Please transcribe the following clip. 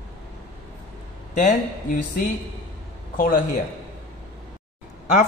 Then you see color here.